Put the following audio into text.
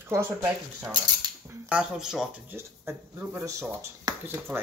Coarse of baking soda. A little salt, just a little bit of salt, gives it flavor.